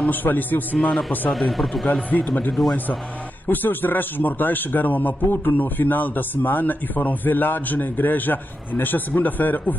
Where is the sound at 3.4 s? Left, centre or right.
Left.